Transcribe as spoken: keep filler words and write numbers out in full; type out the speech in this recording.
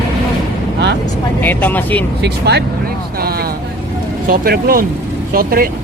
Ha? Eta machine. six five? Na super clone. So, three,